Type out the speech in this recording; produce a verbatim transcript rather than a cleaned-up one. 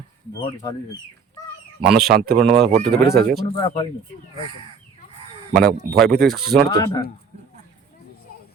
Vote ভালোই হয়েছে। মানুষ শান্তিপূর্ণভাবে ভোট দিতে পেরেছে আজকে? কোনো ব্যাপারই না। মানে ভয় ভীতি কিছু না তো? না, না।